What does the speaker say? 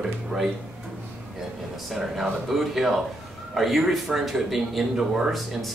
It right in the center. Now the Boothill, are you referring to it being indoors in